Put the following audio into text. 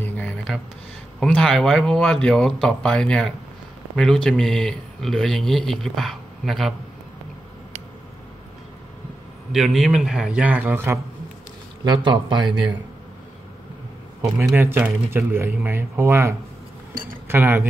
ยังไงนะครับ ผมถ่ายไว้เพราะว่าเดี๋ยวต่อไปเนี่ย ไม่รู้จะมีเหลืออย่างนี้อีกหรือเปล่านะครับ เดี๋ยวนี้มันหายากแล้วครับ แล้วต่อไปเนี่ย ผมไม่แน่ใจมันจะเหลืออีกไหม เพราะว่า ขนาด